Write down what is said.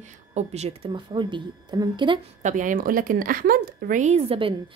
Object، مفعول به، تمام كده؟ طب يعني ما أقول لك ان أحمد raise the pen.